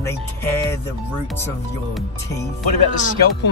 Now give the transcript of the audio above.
They tear the roots of your teeth. What about the scalpel